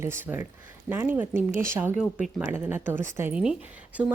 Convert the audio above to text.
World. ನಾನಿವತ್ತು ನಿಮಗೆ ಶಾವಿಗೆ ಉಪ್ಪಿಟ್ಟು ಮಾಡೋದನ್ನು ತೋರಿಸ್ತಾ ಇದ್ದೀನಿ. ಸುಮಾರು.